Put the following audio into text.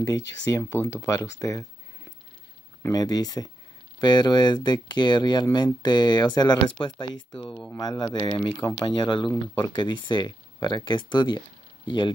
Dicho, 100 puntos para ustedes, me dice. Pero es de que realmente, o sea, la respuesta ahí estuvo mala de mi compañero alumno, porque dice, ¿para qué estudia? Y él.